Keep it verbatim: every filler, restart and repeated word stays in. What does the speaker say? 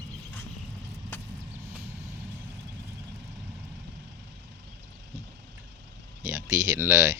อย่างที่เห็นเลย